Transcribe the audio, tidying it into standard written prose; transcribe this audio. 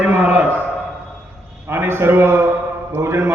महाराज आणि सर्व बहुजन.